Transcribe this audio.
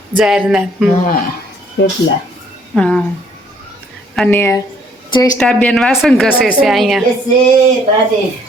જાહેરના. હા, રોટલા. હા, અને જ્યેષ્ઠાબેન વાસણ ઘસે છે અહીંયા. બારે.